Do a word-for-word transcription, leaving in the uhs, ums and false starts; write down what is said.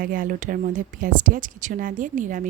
লাগে আলুটার মধ্যে পেঁয়াজ টিয়াজ কিছু না দিয়ে নিরামিষ।